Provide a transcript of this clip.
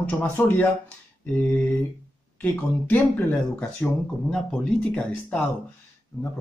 Mucho más sólida, que contemple la educación como una política de Estado, una